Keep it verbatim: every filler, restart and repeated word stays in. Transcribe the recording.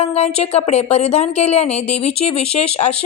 रंगांचे कपडे परिधान केल्याने देवीची विशेष आशीर्वाद.